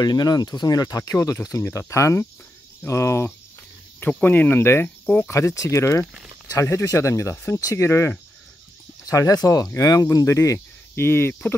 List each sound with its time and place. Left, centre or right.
0.0 s speech: left
1.2 s speech: left
4.2 s speech: left
4.8 s speech: centre
5.3 s speech: left
9.0 s speech: left
11.0 s speech: left